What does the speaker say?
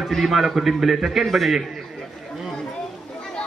Ci lii maa la ko dimbalee te kenn bañ a yëg.